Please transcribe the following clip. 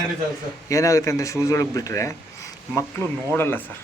ಏನಾಗುತ್ತೆ ಅಂದರೆ ಶೂಸ್ ಒಳಗೆ ಬಿಟ್ಟರೆ ಮಕ್ಕಳು ನೋಡಲ್ಲ ಸರ್.